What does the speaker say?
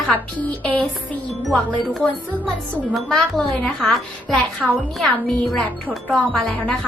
นะคะ PA 4บวกเลยทุกคนซึ่งมันสูงมากๆเลยนะคะ และเขาเนี่ยมีแลบทดลองมาแล้วนะคะ